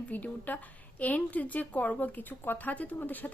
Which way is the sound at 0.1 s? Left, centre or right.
Left.